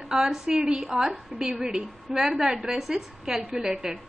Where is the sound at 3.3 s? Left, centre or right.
Centre.